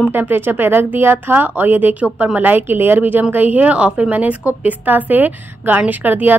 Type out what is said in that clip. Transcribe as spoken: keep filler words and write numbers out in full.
Temperature पे रख दिया था। और ये देखिए ऊपर मलाई की लेयर भी जम गई है। और फिर मैंने इसको पिस्ता से गार्निश कर दिया।